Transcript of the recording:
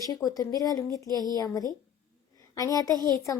कोथिंबीर घालून घेतली आहे यामध्ये. आणि आता हे.